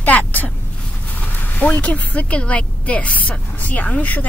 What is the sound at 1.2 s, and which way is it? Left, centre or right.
Speech, left.